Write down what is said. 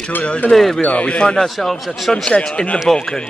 Well, here we are. We find ourselves at sunset in the Balkans.